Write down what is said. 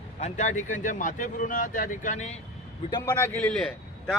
आणि त्या ठिकाणी ज्या माथे फिरून त्या ठिकाणी विटंबना केलेली आहे त्या.